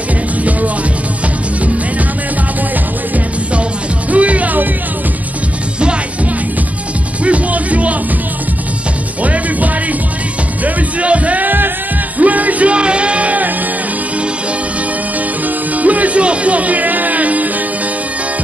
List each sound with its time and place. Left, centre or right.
4.1 s music: right
7.2 s music: right
9.2 s music: right
11.4 s music: right
12.2 s music: right
15.4 s music: right